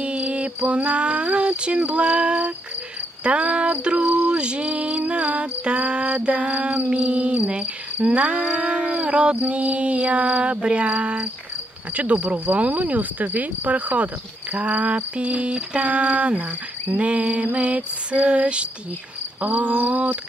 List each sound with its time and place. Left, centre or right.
0.0 s cricket: right
3.3 s speech: right